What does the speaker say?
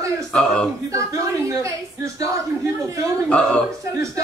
Uh-oh. People filming them. You're stalking people filming them. Uh-oh. You're